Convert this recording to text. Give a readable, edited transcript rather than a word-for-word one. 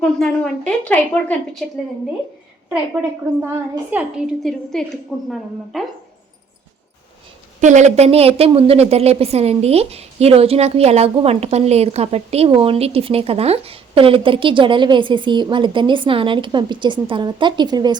అనుకుంటున్నాను అంటే tripod కనిపించట్లేదండి. Tripod ఎక్కడుందా అనేసి అటు ఇటు తిరుగుతూ ఎత్తుక్కుంటున్నాను అనమాట. పిల్లలిద్దరినీ అయితే ముందు నిద్ర లేపేశానండి. ఈరోజు నాకు ఎలాగూ వంట పని లేదు కాబట్టి ఓన్లీ టిఫినే కదా. పిల్లలిద్దరికీ జడలు వేసేసి వాళ్ళిద్దరినీ స్నానానికి పంపించేసిన తర్వాత టిఫిన్.